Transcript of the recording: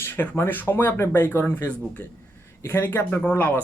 মানে সময় আপনি ব্যয় করেন ফেসবুকে, এখানে কি আপনার কোনো লাভ আছে?